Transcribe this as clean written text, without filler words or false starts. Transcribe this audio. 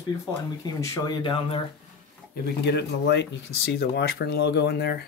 Beautiful, and we can even show you down there. If we can get it in the light, you can see the Washburn logo in there.